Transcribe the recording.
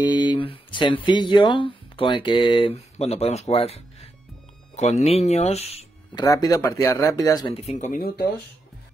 Sencillo, con el que, bueno, podemos jugar con niños, rápido, partidas rápidas, 25 minutos.